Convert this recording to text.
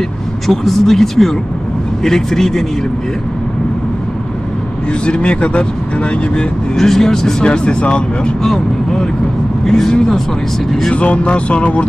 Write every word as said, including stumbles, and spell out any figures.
Çok hızlı da gitmiyorum. Elektriği deneyelim diye. yüz yirmiye kadar herhangi bir e, rüzgar rüzgar sesi alıyor mu? sesi almıyor. Almıyor. Harika. yüz yirmiden sonra hissediyorsun. yüz ondan sonra burada.